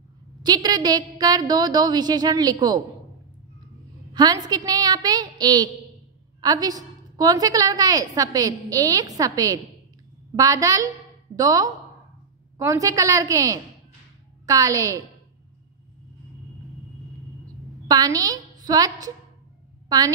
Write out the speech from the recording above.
चित्र देखकर दो दो विशेषण लिखो। हंस कितने हैं यहाँ पे? एक। अब इस कौन से कलर का है? सफेद। एक सफेद। बादल दो, कौन से कलर के हैं? काले। पानी स्वच्छ, पानी।